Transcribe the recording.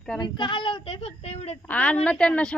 कारण का चालवते फक्त एवढं. अण्णा त्यांना.